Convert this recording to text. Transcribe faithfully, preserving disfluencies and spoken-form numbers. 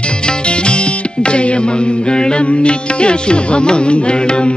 ಜಯ ಮಂಗಳಂ ನಿತ್ಯ ಶುಭ ಮಂಗಳಂ.